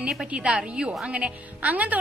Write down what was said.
എന്നെ പറ്റി ഇത് അറിയോ, അങ്ങനത്തെ.